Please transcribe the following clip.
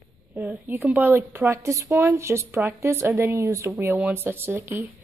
Yeah, you can buy like practice ones, just practice, and then you use the real ones. That's sticky.